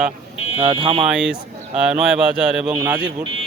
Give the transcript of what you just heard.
ধামাইচ, নয়াবাজার এবং নাজিরপুর।